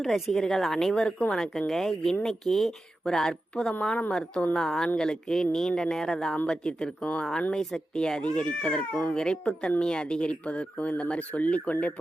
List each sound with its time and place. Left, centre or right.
0.0 s a woman's voice: centre
3.8 s speech: left
4.1 s speech: centre
6.3 s speech: centre